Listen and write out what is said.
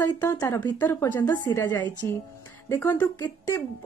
ସହିତ ତାର ଭିତର ପର୍ଯ୍ୟନ୍ତ ଶିରା ଯାଇଛି। ଦେଖନ୍ତୁ କେତେ।